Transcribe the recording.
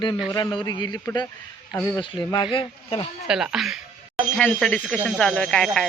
नवरा नवरी गेली पुढं, आम्ही बसलोय मागं. चला. चला, ह्यांचं डिस्कशन चालू आहे काय खायचं.